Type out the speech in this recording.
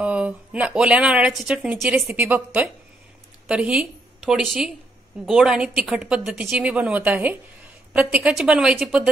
ओल्या नारळाची चटणीची रेसिपी बघतोय. तर ही थोडीशी गोड आणि तिखट पद्धतीची मी बनवत आहे. प्रत्येकाची बनवायची पद्धत.